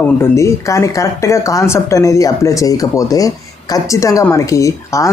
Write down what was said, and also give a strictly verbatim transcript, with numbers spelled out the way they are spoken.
ఉంటుంది. కానీ కరెక్ట్గా కాన్సెప్ట్ అనేది అప్లై చేయకపోతే ఖచ్చితంగా మనకి.